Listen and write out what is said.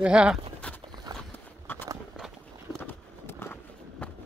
Det her.